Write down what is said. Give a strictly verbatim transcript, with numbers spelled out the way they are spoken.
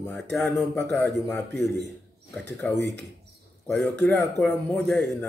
Jumatano mpaka Jumapili katika wiki. Kwa hiyo kila column moja ina.